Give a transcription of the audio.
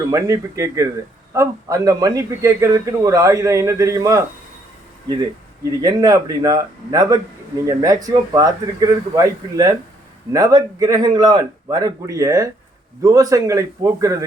மன்னிப்பு கேட்கறது. அந்த மன்னிப்பு கேட்கறதுக்குன்னு ஒரு ஆயுதம் என்ன தெரியுமா? இது என்ன அப்படின்னா, நீங்கள் மேக்சிமம் பார்த்துருக்கிறதுக்கு வாய்ப்பில்லை. நவ கிரகங்களால் வரக்கூடிய தோஷங்களை போக்குறதுக்கு.